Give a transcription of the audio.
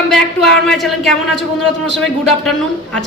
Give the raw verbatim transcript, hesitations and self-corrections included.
Back to our my channel. কেমন আছো বন্ধুরা তোমরা সবাই? Good afternoon. আজকে।